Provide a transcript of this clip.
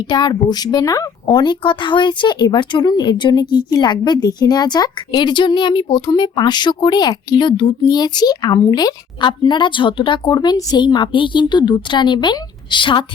এটা আর বসবে না। অনেক কথা হয়েছে, এবার চলুন এর জন্য কি কি লাগবে দেখে নেওয়া যাক। এর জন্য আমি প্রথমে 500 করে 1 কিলো দুধ নিয়েছি আমুলের। আপনারা যতটা করবেন সেই মাপেই কিন্তু দুধটা নেবেন। সাথে।